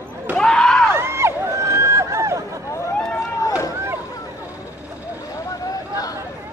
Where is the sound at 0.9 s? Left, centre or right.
Right.